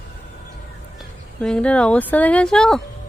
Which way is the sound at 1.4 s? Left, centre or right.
Centre.